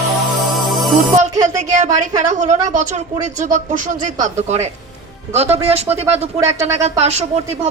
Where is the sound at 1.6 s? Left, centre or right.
Right.